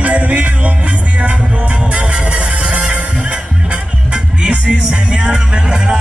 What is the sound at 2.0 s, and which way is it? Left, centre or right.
Music, right.